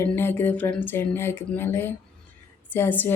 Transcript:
ಎಣ್ಣೆ ಹಾಕಿದೆ ಫ್ರೆಂಡ್ಸ್. ಎಣ್ಣೆ ಹಾಕಿದ ಮೇಲೆ ಸಾಸಿವೆ.